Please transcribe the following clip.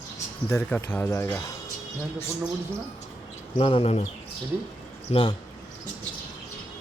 1.5 কাঠা জায়গা। ফোন নম্বর দিছো না? না না না না না।